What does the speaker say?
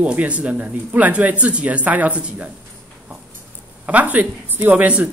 我辨识的能力，不然就会自己人杀掉自己人。好，好吧，所以敌我辨识。